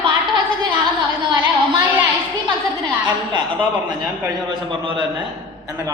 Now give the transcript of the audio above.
പാട്ട് മത്സരത്തിന് കാണാന്ന് പറയുന്ന പോലെ ഒമാനിലെ ഐസ്ക്രീം മത്സരത്തിന് കാണാം. അല്ല, അതാ പറഞ്ഞ, ഞാൻ കഴിഞ്ഞ പ്രാവശ്യം പറഞ്ഞ പോലെ തന്നെ എന്നെ.